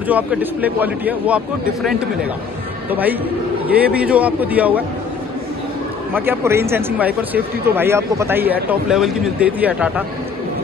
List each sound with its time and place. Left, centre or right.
0.0 s speech: centre
6.1 s speech: centre